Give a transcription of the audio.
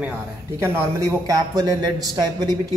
में आ रहा है, ठीक है। नॉर्मली वो कैप वाले लिड्स टाइप वाली भी।